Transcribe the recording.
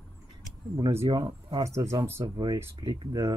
Bună ziua! Astăzi am să vă explic de